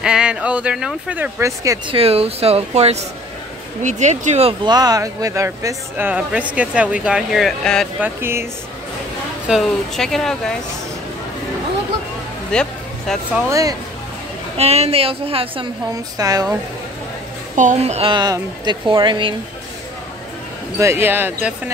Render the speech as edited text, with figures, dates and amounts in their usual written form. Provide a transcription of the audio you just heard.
And oh, they're known for their brisket too. So of course, we did do a vlog with our briskets that we got here at Buccees. So check it out, guys. Yep, that's all it. And they also have some home style, home decor, I mean. But yeah, definitely.